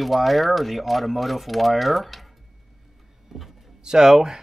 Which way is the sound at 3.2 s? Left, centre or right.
Centre.